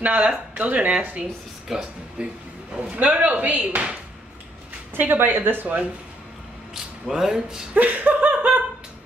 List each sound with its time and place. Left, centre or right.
0.0 s speech: right
4.9 s speech: right
6.7 s speech: centre
7.7 s laughter: right